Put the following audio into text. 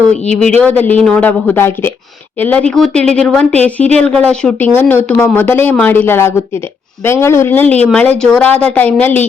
ಈ ವಿಡಿಯೋದಲ್ಲಿ ನೋಡಬಹುದಾಗಿದೆ. ಎಲ್ಲರಿಗೂ ತಿಳಿದಿರುವಂತೆ ಸೀರಿಯಲ್ಗಳ ಶೂಟಿಂಗ್ ಅನ್ನು ತುಂಬಾ ಮೊದಲೇ ಮಾಡಲಾಗುತ್ತಿದೆ. ಬೆಂಗಳೂರಿನಲ್ಲಿ ಮಳೆ ಜೋರಾದ ಟೈಮ್ನಲ್ಲಿ.